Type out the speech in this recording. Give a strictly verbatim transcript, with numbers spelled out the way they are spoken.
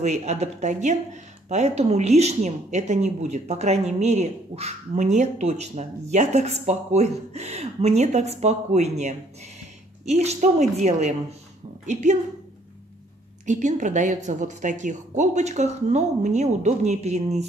Адаптоген, поэтому лишним это не будет. По крайней мере, уж мне точно. Я так спокойна, мне так спокойнее. И что мы делаем? Эпин, эпин продается вот в таких колбочках, но мне удобнее перенести.